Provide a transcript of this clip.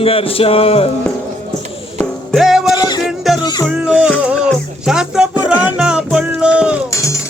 ಸಂಘರ್ಷ. ದೇವರು ದಿಂಡರು ಸುಳ್ಳು, ಶಾಸ್ತ್ರ ಪುರಾಣ ಪೊಳ್ಳು.